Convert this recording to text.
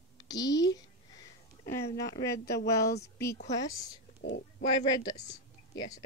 Gee. And I have not read the Wells Bequest. Well, I've read this. Yes,